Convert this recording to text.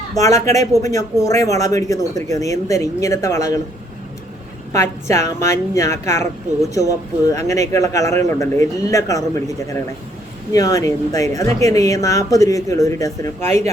വളക്കടയിൽ പോകുമ്പോൾ ഞാൻ കുറേ വള മേടിക്കുന്ന ഓർത്തിരിക്കുന്നത്. എന്തിന് ഇങ്ങനത്തെ വളകൾ? പച്ച, മഞ്ഞ, കറുപ്പ്, ചുവപ്പ്, അങ്ങനെയൊക്കെയുള്ള കളറുകളുണ്ടല്ലോ. എല്ലാ കളറും മേടിക്കും ചക്കരകളെ. ഞാൻ എന്തായാലും അതൊക്കെ 40 രൂപയ്ക്കുള്ള ഒരു ഡസന്.